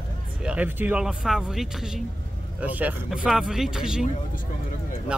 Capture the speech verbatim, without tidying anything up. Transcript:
Ja. Heeft u al een favoriet gezien? Dat zeg. Een favoriet gezien? Nou.